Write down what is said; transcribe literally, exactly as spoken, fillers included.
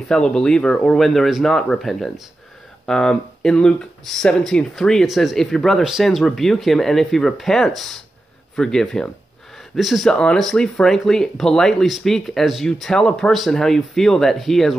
Fellow believer or when there is not repentance. Um, in Luke seventeen three, it says, if your brother sins, rebuke him, and if he repents, forgive him. This is to honestly, frankly, politely speak as you tell a person how you feel that he has